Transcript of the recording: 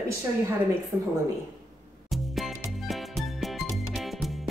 Let me show you how to make some halloumi.